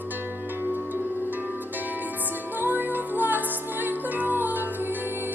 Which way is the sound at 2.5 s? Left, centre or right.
Right.